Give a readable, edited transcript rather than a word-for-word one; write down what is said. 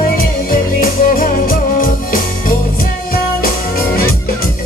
বেলি বহাগত।